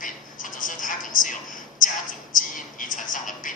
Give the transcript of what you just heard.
病，或者说他可能是有家族基因遗传上的病。